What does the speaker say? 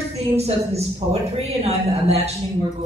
Themes of his poetry, and I'm imagining we're going.